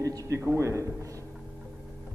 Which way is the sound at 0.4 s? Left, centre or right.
Right.